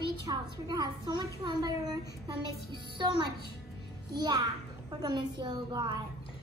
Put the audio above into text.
Beach house. We're gonna have so much fun, but we're gonna miss you so much. Yeah, we're gonna miss you a lot.